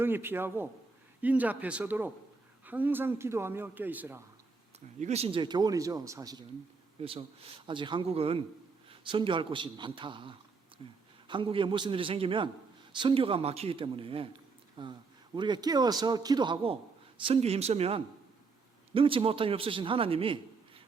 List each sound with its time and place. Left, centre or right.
0.0 s speech: centre
4.9 s a man's voice: centre